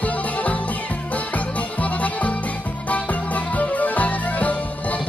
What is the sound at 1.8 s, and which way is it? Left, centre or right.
Music, left.